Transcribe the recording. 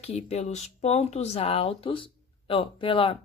Aqui pelos pontos altos, ó, pela